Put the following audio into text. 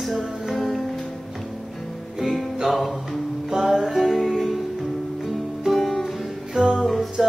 เธอ อีกต่อไป เข้าใจ